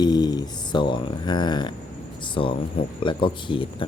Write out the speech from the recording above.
2526 แล้วก็ขีดนะ